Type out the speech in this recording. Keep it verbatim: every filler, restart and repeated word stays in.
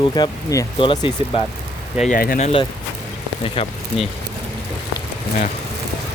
ดูครับเนี่ยตัวละ สี่สิบ บาท ใหญ่ๆทั้งนั้นเลย นะครับนี่ อ่า